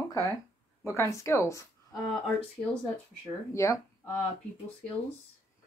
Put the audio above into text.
Okay. What kind of skills? Art skills, that's for sure. Yep. People skills.